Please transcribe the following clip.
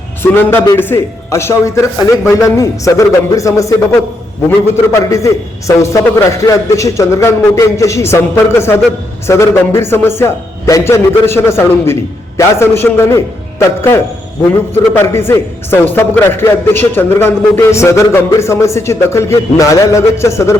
सुनंदा बेडसे अशा इतर अनेक महिलांनी सदर गंभीर समस्येबाबत भूमिपुत्र पार्टीचे संस्थापक राष्ट्रीय अध्यक्ष चंद्रकांत मोटे यांच्याशी संपर्क साधत सदर गंभीर समस्या त्यांच्या निदर्शनास आणून दिली. त्याच अनुषंगाने तत्काळ भूमिपुत्र पार्टीचे संस्थापक राष्ट्रीय अध्यक्ष चंद्रकांत मोटे यांनी सदर गंभीर समस्येची दखल घेत नाल्यालगतच्या सदर.